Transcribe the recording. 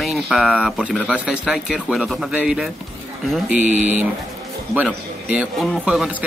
Main por si me tocaba Sky Striker, jugué los dos más débiles. Y bueno, un juego contra Sky.